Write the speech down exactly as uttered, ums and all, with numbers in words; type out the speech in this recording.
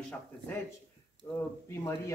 șaptezeci, primăria.